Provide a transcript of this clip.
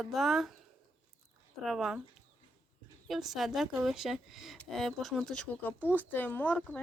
Вода, трава. І все, деколи ще по шматочку капусти, моркви.